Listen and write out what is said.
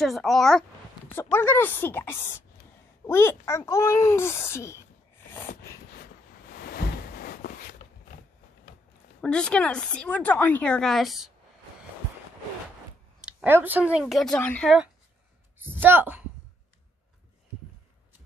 Are. So we're gonna see, guys. We are going to see. We're just gonna see what's on here, guys. I hope something good's on here. So.